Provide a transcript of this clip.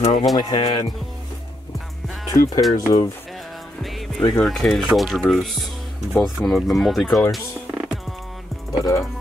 Now I've only had two pairs of regular caged Ultraboosts. Both of them have been multicolors. But